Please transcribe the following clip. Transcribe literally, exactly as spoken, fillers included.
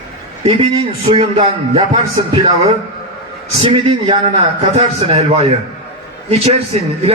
İbinin suyundan yaparsın pilavı, simidin yanına katarsın helvayı. İçersin.